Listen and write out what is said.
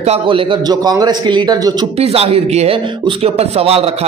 को लेकर जो कांग्रेस के लीडर जो चुप्पी जाहिर की है उसके ऊपर सवाल रखा।